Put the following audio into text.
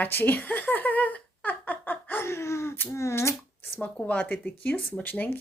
Смакувати такі смачненькі.